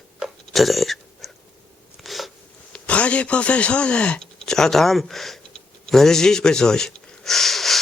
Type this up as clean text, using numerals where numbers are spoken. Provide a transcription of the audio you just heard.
Co to jest? Panie profesorze! Co tam? Znaleźliśmy coś.